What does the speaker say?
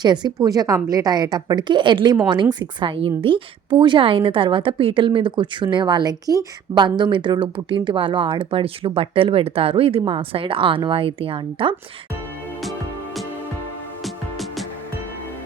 చేసి పూజ కంప్లీట్ అయ్యేటప్పటికి early morning 6 అయ్యింది. పూజ అయిన తర్వాత పీటల మీద కూర్చునే వాళ్ళకి బంధుమిత్రులు, పుట్టింటి వాళ్ళు, ఆడపడుచులు బట్టలు పెడతారు. ఇది మా సైడ్ ఆనవాయితీ అంట.